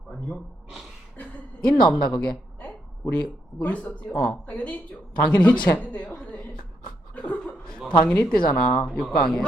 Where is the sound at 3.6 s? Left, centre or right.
Centre.